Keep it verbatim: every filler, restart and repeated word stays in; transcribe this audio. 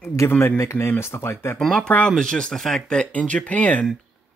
Give him a nickname and stuff like that. But my problem is just the fact that in Japan,